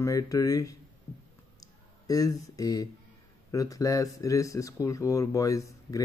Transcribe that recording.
Dormitory is a ruthless rich school for boys.